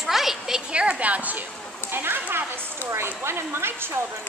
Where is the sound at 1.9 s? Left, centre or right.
Right.